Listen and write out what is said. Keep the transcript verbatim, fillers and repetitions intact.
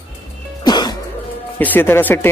इसी तरह से।